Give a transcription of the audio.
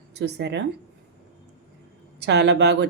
చూసారా, చాలా బాగా.